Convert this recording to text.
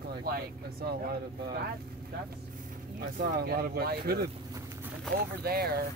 Like I saw a lot of. That's I saw a lot of what could have. And over there.